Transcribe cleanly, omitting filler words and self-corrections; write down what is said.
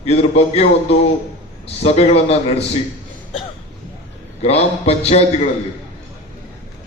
ಇದ್ರ ಬಗ್ಗೆ ಒಂದು ಸಭೆಗಳನ್ನ ನಡೆಸಿ ಗ್ರಾಮ ಪಂಚಾಯತಿಗಳಲ್ಲಿ.